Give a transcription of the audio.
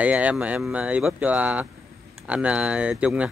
Em inbox cho anh Trung nha.